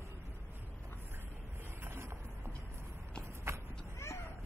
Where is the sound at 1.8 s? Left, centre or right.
Right.